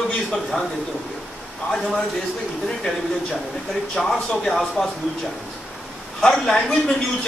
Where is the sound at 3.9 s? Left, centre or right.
Centre.